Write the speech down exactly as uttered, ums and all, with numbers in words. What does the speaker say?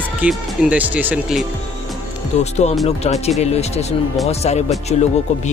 Keep in the station clean. दोस्तों हम लोग रांची रेलवे स्टेशन में बहुत सारे बच्चे लोगों को भी।